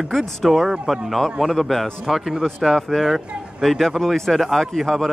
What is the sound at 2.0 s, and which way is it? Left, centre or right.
Speech, centre.